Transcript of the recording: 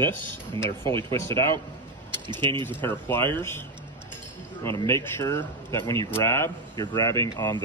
This, and they're fully twisted out. You can use a pair of pliers. You want to make sure that when you grab, you're grabbing on